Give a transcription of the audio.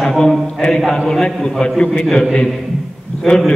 Erikától megtudhatjuk, mi történt az ördög.